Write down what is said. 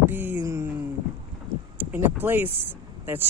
Be in a place that